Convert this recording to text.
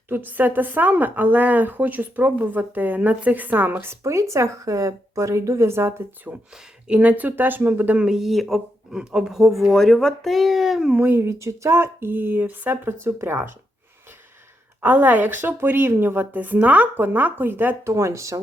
Тут все те саме, але хочу спробувати на цих самих спицях, перейду в'язати цю. І на цю теж ми будемо її обговорювати, мої відчуття і все про цю пряжу. Але якщо порівнювати з Нако, Нако йде тоньше.